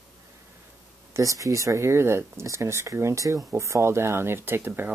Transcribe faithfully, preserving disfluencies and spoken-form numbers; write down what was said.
This piece right here that it's going to screw into will fall down. You have to take the barrel.